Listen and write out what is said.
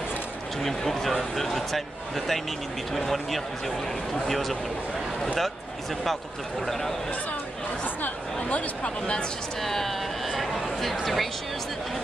To improve the timing in between one gear to the other one. So that is a part of the problem. So it's not a Lotus problem, that's just the ratios that have